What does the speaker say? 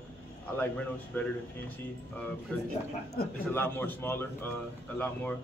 I like Reynolds better than PNC because it's a lot more smaller, a lot more.